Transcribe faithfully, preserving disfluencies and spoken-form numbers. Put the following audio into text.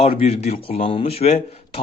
Ağır bir dil kullanılmış ve